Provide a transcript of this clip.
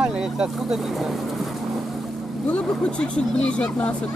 Если отсюда видно. Было бы хоть чуть-чуть ближе от нас.